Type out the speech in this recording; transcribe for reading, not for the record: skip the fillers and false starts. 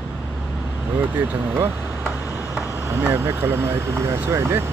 हो, त्यो ठाउँ हो। हामी हेर्ने खोलामा आइपुगिरहेको छौँ अहिले।